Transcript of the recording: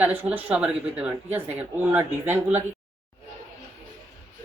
কালেকশনগুলো সবার আগে পেতে পারেন, ঠিক আছে? দেখেন ওনার ডিজাইনগুলো কি।